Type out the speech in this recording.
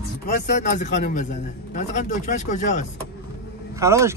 واسه نازی خانم بزنه. نازی خانم دکمش کجاست؟ خرابش.